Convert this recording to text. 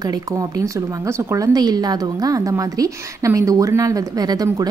கிடைக்கும் அப்படின்னு சொல்லுவாங்க. ஸோ குழந்தை இல்லாதவங்க அந்த மாதிரி நம்ம இந்த ஒரு நாள் விரதம் கூட.